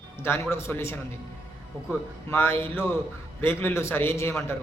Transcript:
దానికి కూడా ఒక సొల్యూషన్ ఉంది. మా ఇల్లు రేకుల ఇల్లు సార్, ఏం చేయమంటారు?